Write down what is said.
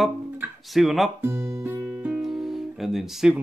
Up, 7 up, and then 7.